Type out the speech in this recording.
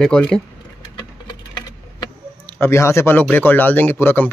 Brake oil के। अब यहाँ से अपन लोग ब्रेक ऑयल डाल देंगे पूरा कंप्लीट।